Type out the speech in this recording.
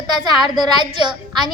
स्वतःचं अर्ध राज्य आणि.